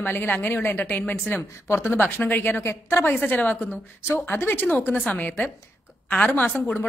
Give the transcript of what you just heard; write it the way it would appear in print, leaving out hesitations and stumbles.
അല്ലെങ്കിൽ അങ്ങനെയുള്ള എന്റർടൈൻമെന്റ്സിനും പുറത്തുനിന്ന് ഭക്ഷണം കഴിക്കാനൊക്കെ എത്ര പൈസ ചെലവാക്കുന്നു. സോ അത് വെച്ച് നോക്കുന്ന സമയത്ത് 6 മാസം കൂടുമ്പോൾ.